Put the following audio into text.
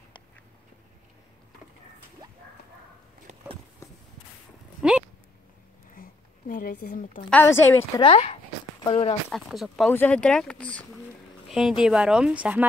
Nee. Mijn geluid is in mijn tand. En we zijn weer terug. Valora had even op pauze gedrukt. Geen idee waarom, zeg maar.